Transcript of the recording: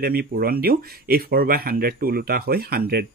আমি পূৰণ দিওঁ, এই 4 বাই 100টো ওলোটা হৈ 100।